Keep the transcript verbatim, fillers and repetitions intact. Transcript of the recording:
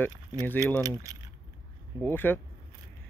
New Zealand water.